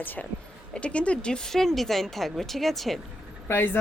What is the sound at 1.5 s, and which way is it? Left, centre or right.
A woman's voice, centre.